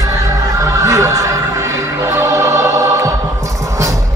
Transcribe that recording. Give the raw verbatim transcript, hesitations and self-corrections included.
Yeah.